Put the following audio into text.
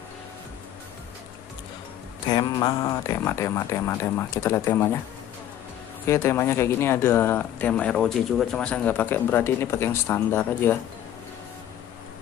Tema, tema, tema, tema, tema. Kita lihat temanya. Oke, temanya kayak gini, ada tema ROG juga, cuma saya nggak pakai, berarti ini pakai yang standar aja.